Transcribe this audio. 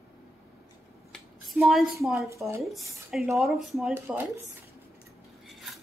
Small, small pearls, a lot of small pearls.